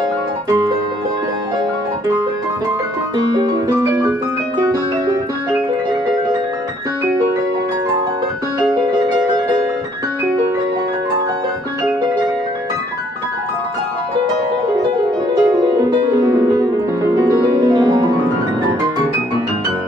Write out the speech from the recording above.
(no speech)